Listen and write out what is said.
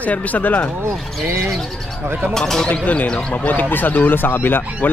Service na dala. Oo, eh, nakita mo. Maputik dun eh, no? Maputik dun sa dulo sa kabila. Wala.